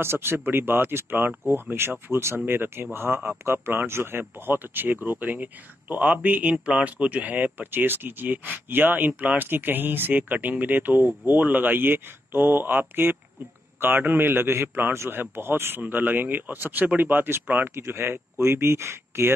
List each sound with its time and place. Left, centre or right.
0.0 s a man's voice: right
17.7 s a man's voice: right